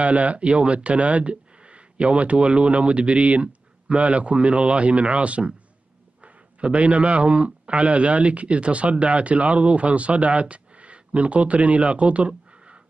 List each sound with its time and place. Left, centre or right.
0.0 s a man's voice: right